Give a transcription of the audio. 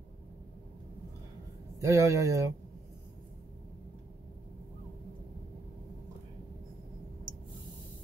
有有有有有。